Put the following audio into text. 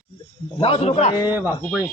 લાવ તું છોકરા. વાઘુભાઈ.